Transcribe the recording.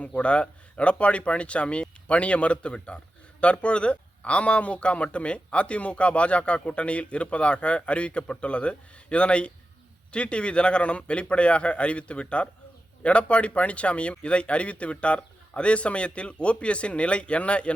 கூட எடப்பாடி பழனிசாமி பணியை மறுத்துவிட்டார். தற்பொழுது அமமுக மட்டுமே அதிமுக பாஜக கூட்டணியில் இருப்பதாக அறிவிக்கப்பட்டுள்ளது. இதனை டிடிவி தினகரனும் வெளிப்படையாக அறிவித்து விட்டார். எடப்பாடி பழனிசாமியும் இதை அறிவித்து விட்டார். அதே சமயத்தில் ஓபிஎஸ்ஸின் நிலை என்ன?